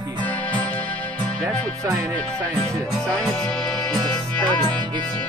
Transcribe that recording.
That's what science is. Science is a study. It's